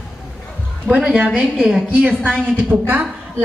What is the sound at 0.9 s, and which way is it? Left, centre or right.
A woman's voice, centre.